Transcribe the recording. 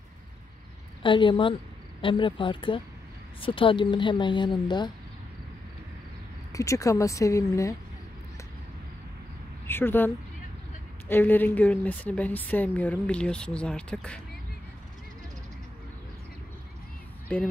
Eryaman Emre Parkı stadyumun hemen yanında. Küçük ama sevimli. Şuradan evlerin görünmesini ben hiç sevmiyorum, biliyorsunuz artık. Benim